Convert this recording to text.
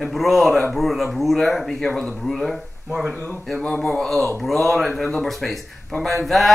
And Bruder, Bruder, Bruder. Be careful of the Bruder. More of an oo? Yeah, more, oh, Bruder, a little more space. But mein.